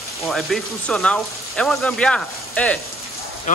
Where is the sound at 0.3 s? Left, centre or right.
Centre.